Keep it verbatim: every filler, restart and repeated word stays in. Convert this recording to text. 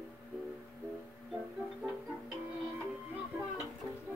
(no speech)